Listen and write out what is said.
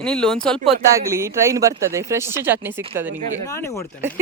ನಿಲ್ಲು, ಒಂದು ಸ್ವಲ್ಪ ಹೊತ್ತಾಗ್ಲಿ, ಟ್ರೈನ್ ಬರ್ತದೆ, ಫ್ರೆಶ್ ಚಟ್ನಿ ಸಿಗ್ತದೆ ನಿಂಗೆ. ನಾನೇ ಕೊಡ್ತೇನೆ.